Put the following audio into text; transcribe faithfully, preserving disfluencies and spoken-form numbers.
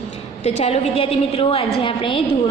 તો ચાલો વિદ્યાર્થી મિત્રો, આજે આપણે ધોરણ